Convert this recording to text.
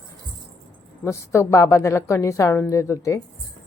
मस्त बाबा त्याला कणीस आणून देत होते.